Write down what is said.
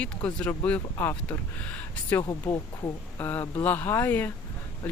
Чітко зробив автор. З цього боку благає.